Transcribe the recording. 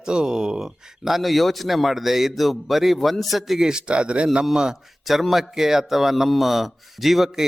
ನಾನು ಯೋಚನೆ ಮಾಡಿದೆ, ಇದು ಬರೀ ಒಂದ್ ಸತಿಗೆ ಇಷ್ಟ ಆದರೆ ನಮ್ಮ ಚರ್ಮಕ್ಕೆ ಅಥವಾ ನಮ್ಮ ಜೀವಕ್ಕೆ.